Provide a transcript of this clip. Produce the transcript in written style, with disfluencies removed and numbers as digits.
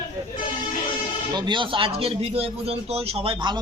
তো ভিউয়ার্স, আজকের ভিডিও এ পর্যন্ত। সবাই ভালো।